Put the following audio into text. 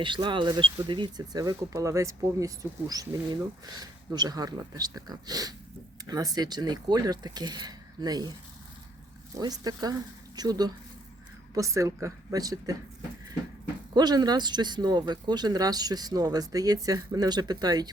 Знайшла, але ви ж подивіться, це викопала весь повністю кущ мені. Ну, дуже гарна теж така. Насичений колір такий в неї. Ось така чудо посилка, бачите? Кожен раз щось нове, кожен раз щось нове. Здається, мене вже питають,